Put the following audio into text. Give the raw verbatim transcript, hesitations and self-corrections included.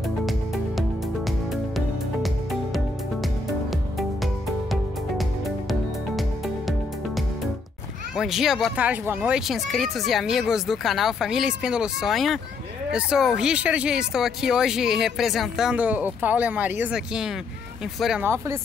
Bom dia, boa tarde, boa noite, inscritos e amigos do canal Família Espíndolo Sonha. Eu sou o Richard e estou aqui hoje representando o Paulo e a Marisa aqui em, em Florianópolis.